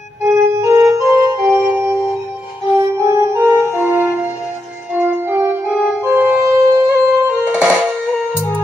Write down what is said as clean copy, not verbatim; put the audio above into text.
(no speech)